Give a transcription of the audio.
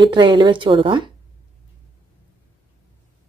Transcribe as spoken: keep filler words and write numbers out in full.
ഈ ട്രേയിൽ വെച്ച് കൊടുക്കാം.